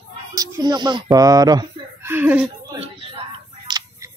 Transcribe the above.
ຊິມລອງເບິ່ງ. ປາດໂທ້.